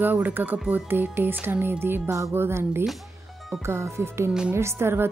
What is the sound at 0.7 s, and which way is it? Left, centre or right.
Music, right.